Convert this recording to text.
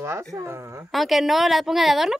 Aunque no la ponga de adorno.